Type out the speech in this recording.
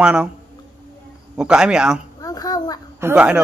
Ngoan không? Có cãi mẹ không? Không ạ. Không cãi đâu.